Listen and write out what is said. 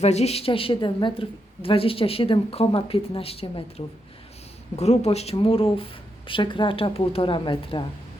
27 metrów, 27,15 metrów. Grubość murów przekracza 1,5 metra.